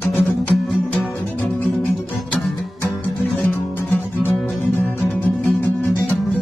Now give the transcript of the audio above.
(no speech)